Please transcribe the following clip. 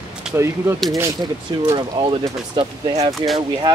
So you can go through here and take a tour of all the different stuff that they have here. We have